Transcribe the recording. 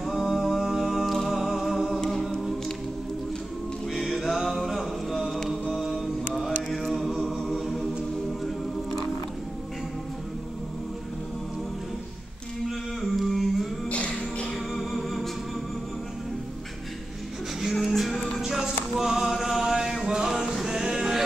Without a love of my own. Blue moon, you knew just what I was there.